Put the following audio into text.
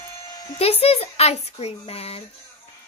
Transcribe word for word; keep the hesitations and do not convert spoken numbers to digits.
This is Ice Cream Man.